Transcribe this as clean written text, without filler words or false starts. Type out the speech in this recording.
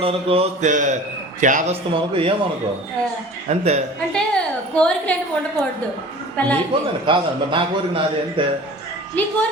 అనుకో, చేదస్తం అనుకో, ఏమనుకో, అంతే. అంటే కోరికలు అంటే ఉండకూడదు. నీకు కాదని మరి నా కోరిక నాది అంతే. నీ కోరిక.